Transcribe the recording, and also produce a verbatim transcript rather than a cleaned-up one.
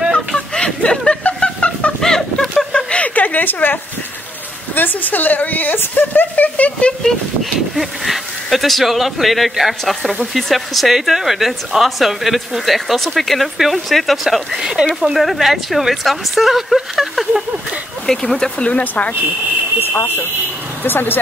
Kijk deze weg. This is hilarious. Het is zo lang geleden dat ik ergens achter op een fiets heb gezeten. Maar dit is awesome. En het voelt echt alsof ik in een film zit of zo. Een of andere reisfilm. It's awesome. Kijk, je moet even Luna's haar zien. Het is awesome. Het is aan de